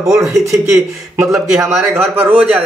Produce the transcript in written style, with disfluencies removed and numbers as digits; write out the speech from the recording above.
बोल रही थी कि मतलब कि हमारे घर पर रोज आ।